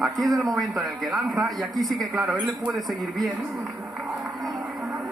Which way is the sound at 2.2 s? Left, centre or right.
Centre.